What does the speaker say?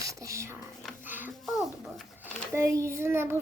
İşte şöyle oldu bu. Böyle yüzüne bu.